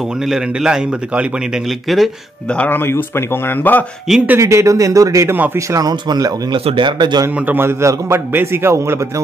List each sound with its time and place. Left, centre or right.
0.3 s a man's voice: centre
2.5 s speech: centre
2.8 s speech: left
4.4 s a man's voice: right
5.7 s speech: right
6.5 s speech: right
7.3 s a man's voice: right